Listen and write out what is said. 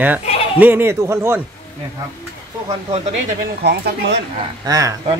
นี่ตู้ control เนี่ยครับตู้ control ตัวนี้จะเป็นของ submerse ตัว